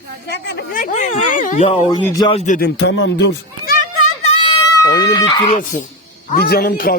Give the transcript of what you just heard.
Ya oynayacağız dedim, tamam dur. Oyunu bitiriyorsun. Bir canım kaldı.